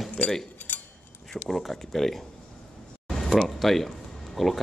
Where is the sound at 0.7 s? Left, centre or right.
Left.